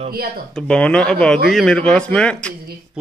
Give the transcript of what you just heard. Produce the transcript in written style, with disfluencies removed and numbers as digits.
तो भावना अब आ गई है मेरे पास में।